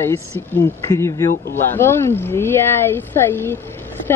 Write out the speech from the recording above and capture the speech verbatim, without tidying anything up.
Esse incrível lago. Bom dia, é isso aí.